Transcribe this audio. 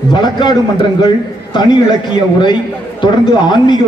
வழக்காடு மன்றங்கள் தனி இலக்கிய உரை, தொடர்ந்து ஆன்மீக.